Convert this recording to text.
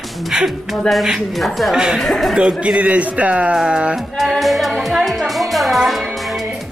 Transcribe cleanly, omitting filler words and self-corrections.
もう誰も信じない。ドッキリでした。もう帰ったもんかな。